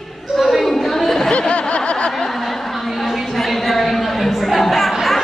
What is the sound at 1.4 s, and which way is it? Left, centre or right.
Snicker, left.